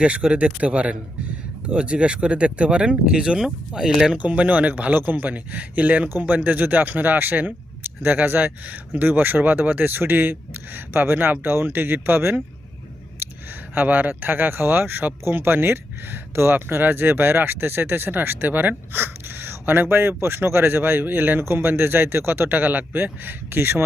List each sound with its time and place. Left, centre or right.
0.0 s speech: centre
4.2 s a man's voice: centre
13.2 s a sound: right
13.7 s a man's voice: right